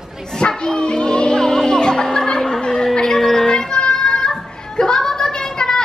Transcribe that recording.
シャキーン。ありがとうございます。熊本県から。